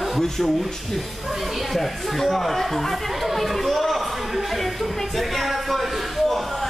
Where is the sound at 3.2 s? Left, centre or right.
Centre.